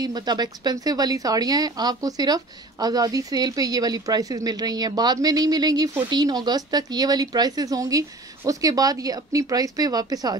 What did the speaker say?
मतलब एक्सपेंसिव वाली साड़ियाँ हैं। आपको सिर्फ आज़ादी सेल पे ये वाली प्राइसेस मिल रही हैं, बाद में नहीं मिलेंगी। 14 अगस्त तक ये वाली प्राइसेस होंगी, उसके बाद ये अपनी प्राइस पे वापस आ।